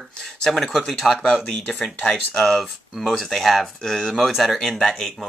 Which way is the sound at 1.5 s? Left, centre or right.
Left.